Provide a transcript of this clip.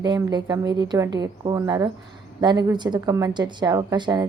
లేక మీరు ఇటువంటి ఎక్కువ ఉన్నారో దాని గురించి ఒక మంచి అవకాశాన్ని.